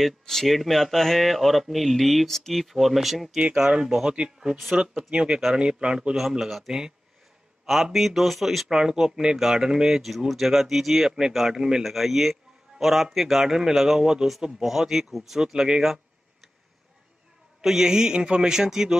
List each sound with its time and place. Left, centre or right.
0.2 s speech: centre
3.5 s a man's voice: centre
5.3 s a man's voice: centre
5.6 s a man's voice: right
6.4 s a man's voice: centre
17.6 s a man's voice: centre